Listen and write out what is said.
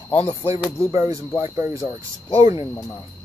On the flavor, blueberries and blackberries are exploding in my mouth.